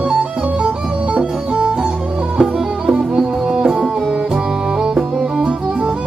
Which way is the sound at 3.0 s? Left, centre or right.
Right.